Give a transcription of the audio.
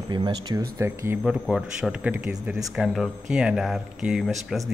You must use the keyboard shortcut keys, that is Ctrl key and R key. You must press.